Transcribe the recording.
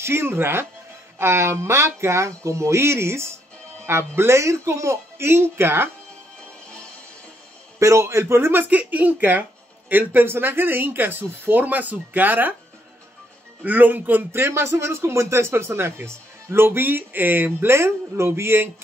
Shinra, a Maka como Iris, a Blair como Inca. Pero el problema es que Inca, el personaje de Inca, su forma, su cara, lo encontré más o menos como en tres personajes. Lo vi en Blair, lo vi en